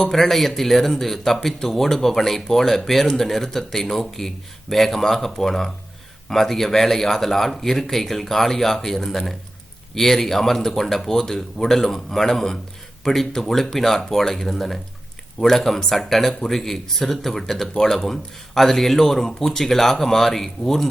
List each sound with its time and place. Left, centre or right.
0.0 s speech: centre